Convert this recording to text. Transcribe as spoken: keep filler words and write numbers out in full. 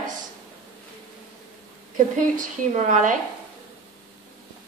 Caput humerale.